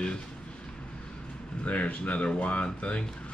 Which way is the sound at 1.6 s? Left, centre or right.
Left.